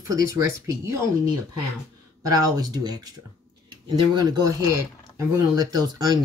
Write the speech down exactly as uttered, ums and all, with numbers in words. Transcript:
For this recipe, you only need a pound, but I always do extra. And then we're gonna go ahead and we're gonna let those onions.